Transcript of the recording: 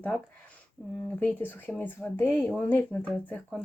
Так? Вийти сухим із води і уникнути оцих конфліктів.